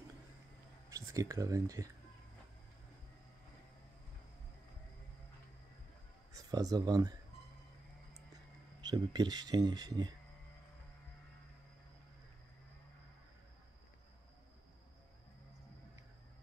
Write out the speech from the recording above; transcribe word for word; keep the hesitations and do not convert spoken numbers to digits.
Wszystkie krawędzie sfazowane, żeby pierścienie się nie